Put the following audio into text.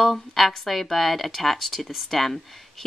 Axillary bud attached to the stem.